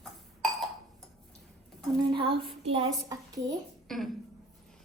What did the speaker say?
1.5 glass ಅಕ್ಕಿ.